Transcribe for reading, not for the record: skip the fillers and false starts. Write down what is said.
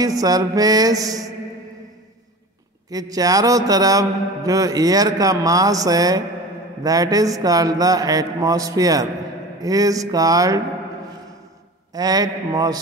Surface के चारों तरफ जो एयर का मास है, that is called the atmosphere, is called atmosphere.